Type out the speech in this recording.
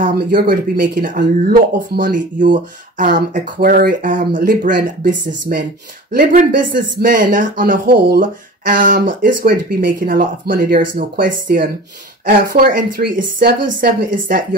You're going to be making a lot of money. You Aquarius, Libran businessmen. Libran businessmen on a whole is going to be making a lot of money. There's no question. 4 and 3 is 7. 7 is that